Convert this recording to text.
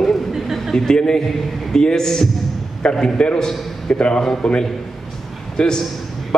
Y tiene 10 carpinteros que trabajan con él. Entonces,